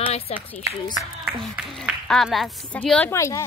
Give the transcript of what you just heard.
My sexy shoes. That's Do you like my